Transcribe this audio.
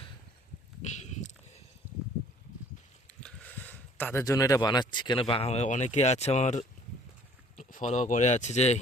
তাদের জন্য এটা বানাচ্ছি। কেন অনেকে আছে আমার ফলো করে আছে যে।